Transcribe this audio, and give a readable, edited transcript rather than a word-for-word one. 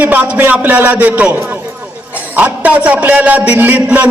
बातमी आपल्याला देतो. आत्ताच आपल्याला दिल्लीतनं.